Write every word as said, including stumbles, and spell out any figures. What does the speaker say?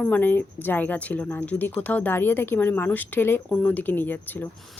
মানে জায়গা ছিল না। যদি কোথাও দাঁড়িয়ে থাকি, মানে মানুষ ঠেলে অন্যদিকে নিয়ে যাচ্ছিলো।